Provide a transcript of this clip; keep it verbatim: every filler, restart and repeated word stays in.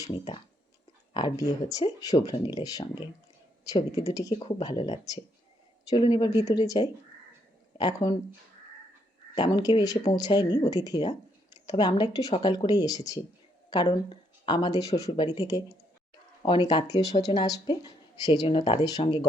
স্মিতা, আর বিয়ে হচ্ছে শুভ্রনীলের সঙ্গে। ছবিতে দুটিকে খুব ভালো লাগছে। চলুন এবার ভিতরে যাই। এখন তেমন কেউ এসে পৌঁছায়নি অতিথিরা, তবে আমরা একটু সকাল করেই এসেছি, কারণ আমাদের শ্বশুরবাড়ি থেকে অনেক আত্মীয় স্বজন আসবে, সেই জন্য তাদের সঙ্গে।